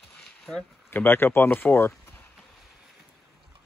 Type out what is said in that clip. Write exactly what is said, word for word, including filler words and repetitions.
Huh? Come back up onto four.